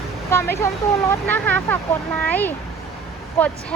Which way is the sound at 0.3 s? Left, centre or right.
Centre.